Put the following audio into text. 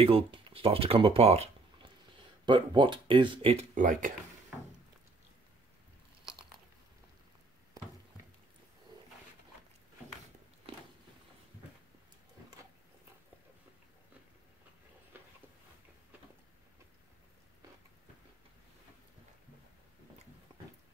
Bagel starts to come apart. But what is it like?